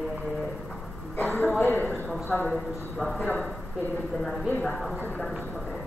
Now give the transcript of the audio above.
Tú no eres responsable de tu situación, que te quiten la vivienda, vamos a quitar tu hipoteca.